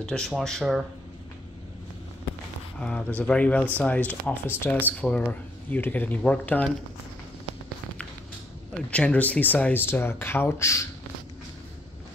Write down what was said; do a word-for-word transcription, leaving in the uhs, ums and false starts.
The dishwasher. Uh, there's a very well-sized office desk for you to get any work done. A generously sized uh, couch.